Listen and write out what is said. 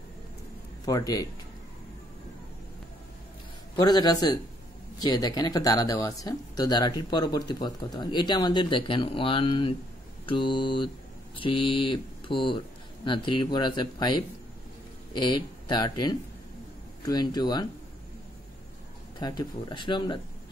48। পরে যেটা আছে যে দেখেন একটা ধারা দেওয়া আছে, তো ধারাটির পরবর্তী পদ কত? এটা আমাদের দেখেন 1 2 3 4, না 3-র পর আছে 5 8 13 21 34। আসলে আমরা